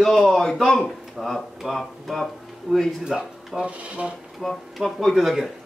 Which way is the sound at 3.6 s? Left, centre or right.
Right.